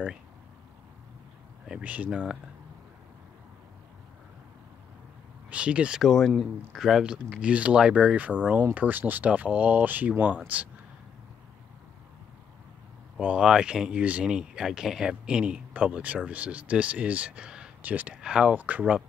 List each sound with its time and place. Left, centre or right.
1.7 s speech: centre
5.5 s speech: centre
6.0 s speech: centre
13.2 s speech: centre